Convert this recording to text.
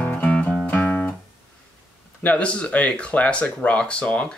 Now this is a classic rock song.